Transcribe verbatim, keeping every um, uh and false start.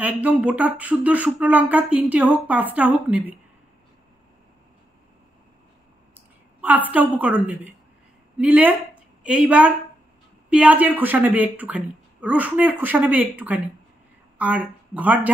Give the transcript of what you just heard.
একদম বোটা শুদ্ধ শুকনো লঙ্কা তিনটে হোক পাঁচটা হোক নেবে, পাঁচটা উপকরণ নেবে। নিলে এইবার পেঁয়াজের খোসা নেবে একটুখানি, রসুনের খোসা নেবে একটুখানি, আর ঘর।